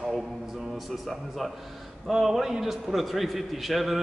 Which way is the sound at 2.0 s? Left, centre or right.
Centre.